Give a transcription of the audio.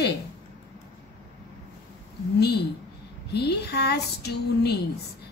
Knee. He has two knees.